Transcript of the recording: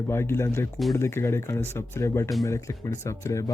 ಆಗಿಲ್ಲ ಅಂದರೆ ಕೂಡಲೇ ಕೆಳಗಡೆ ಕಾಣೋ ಸಬ್ಸ್ಕ್ರೈಬ್ ಬಟನ್ ಮೇಲೆ ಕ್ಲಿಕ್ ಮಾಡಿ ಸಬ್ಸ್ಕ್ರೈಬ್.